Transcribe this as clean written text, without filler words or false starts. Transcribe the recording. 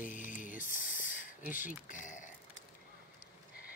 です。美味しいか。